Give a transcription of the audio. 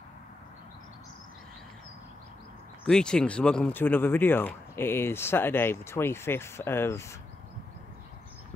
Greetings and welcome to another video. It is Saturday the 25th of